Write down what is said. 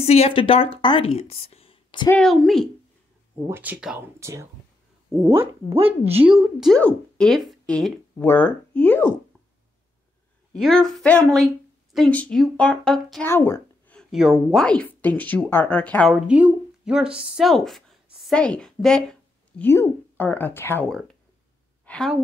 After Dark audience, tell me what you gonna do. What would you do if it were you? Your family thinks you are a coward. Your wife thinks you are a coward. You yourself say that you are a coward. How